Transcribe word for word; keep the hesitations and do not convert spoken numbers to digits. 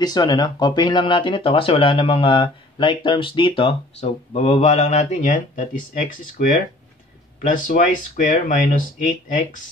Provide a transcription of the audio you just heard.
This one, ano? Copyhin lang natin ito kasi wala namang uh, like terms dito. So, bababa lang natin yan. That is x square plus y square minus eight x.